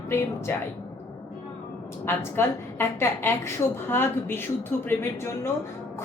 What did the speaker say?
প্রেম চাই। আজকাল একটা 100 ভাগ বিশুদ্ধ প্রেমের জন্য।